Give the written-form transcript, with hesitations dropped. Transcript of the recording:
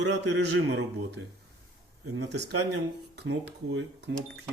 Обирати режими роботи натисканням кнопки.